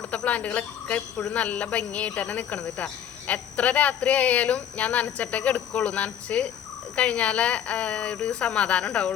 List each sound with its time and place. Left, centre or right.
0.1 s speech: centre